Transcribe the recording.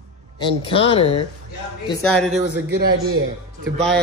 And Connor decided it was a good idea to buy